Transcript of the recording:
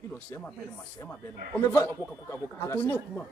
I lɔ sɛ ma bɛlɛ ma, sɛ ma bɛlɛ ma. O me fa. A to ne kuma.